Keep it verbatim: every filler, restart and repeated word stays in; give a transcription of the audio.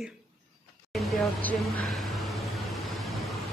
Day of gym.